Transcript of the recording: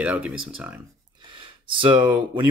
That'll give me some time. So when you